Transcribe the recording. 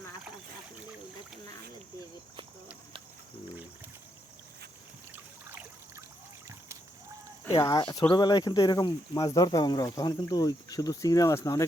মাছ আছে আসলে ওটাকে না আনলে দেবে তো। ছোটবেলায় কিন্তু এরকম মাছ ধরতাম আমরা, তখন কিন্তু ওই শুধু চিংড়ি মাছ না, অনেক।